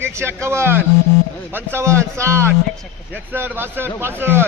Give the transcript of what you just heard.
151, 55, 60, 61, 62, 65.